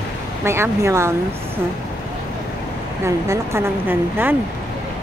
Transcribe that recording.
May ambulance. Nandyan ka ng dandan.